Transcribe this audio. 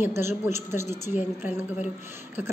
Нет, даже больше, подождите, я неправильно говорю. Как